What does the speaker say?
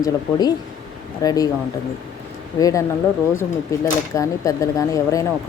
గింజల పొడి రెడీగా ఉంటుంది. వేడన్నంలో రోజు మీ పిల్లలకు కానీ పెద్దలు కానీ ఎవరైనా ఒక.